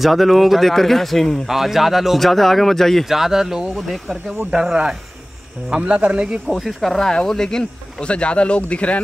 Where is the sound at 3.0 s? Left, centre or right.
Centre.